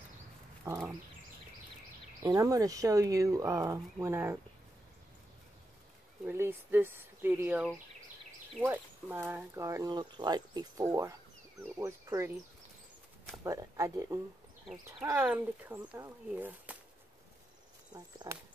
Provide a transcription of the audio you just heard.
And I'm going to show you when I release this video what my garden looked like before. It was pretty, but I didn't have time to come out here like I